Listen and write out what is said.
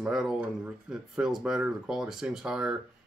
Metal and it feels better. The quality seems higher.